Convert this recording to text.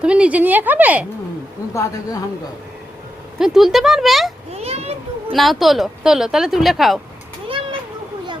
তুমি নিজে নিয়ে খাবে? তুমি তুলতে পারবে? না, তোলো তোলো, তাহলে তুলে খাও।